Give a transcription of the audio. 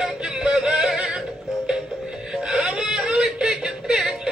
Your mother. I will always take your spiritual.